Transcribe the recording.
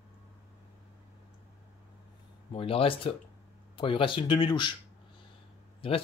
Bon, il en reste quoi? Il reste une demi-louche. Il reste.